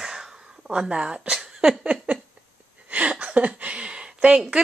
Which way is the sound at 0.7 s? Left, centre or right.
Right.